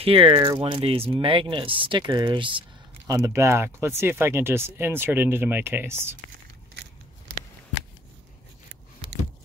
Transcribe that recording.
Here, one of these magnet stickers on the back. Let's see if I can just insert it into my case.